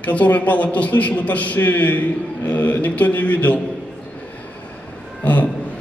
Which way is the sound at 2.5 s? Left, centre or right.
Left.